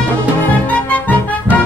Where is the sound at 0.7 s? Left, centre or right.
Centre.